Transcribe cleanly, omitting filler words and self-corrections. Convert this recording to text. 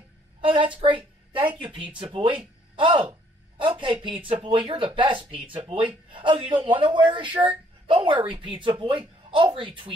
Oh, that's great. Thank you, Pizza Boy. Oh, okay, Pizza Boy. You're the best, Pizza Boy. Oh, you don't want to wear a shirt? Don't worry, Pizza Boy. I'll retweet.